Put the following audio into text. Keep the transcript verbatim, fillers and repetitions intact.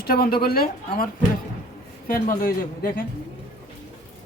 বন্ধ করলে আমার পুরো ফ্যান বন্ধ হয়ে যাবে, দেখেন।